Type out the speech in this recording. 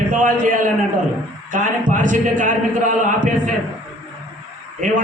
పెద్దవాళ్ళు చేయాలని అంటారు. కానీ పారిశుద్ధ్య కార్మికురాలు ఆపేస్తే.